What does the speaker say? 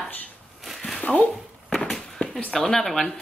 Oh, there's still another one.